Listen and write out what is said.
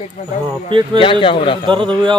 हाँ, पेट में क्या क्या हो रहा था? दर्द हुआ।